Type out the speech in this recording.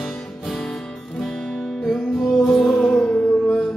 Bula.